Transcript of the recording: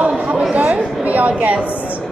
And have a go. Be our guest.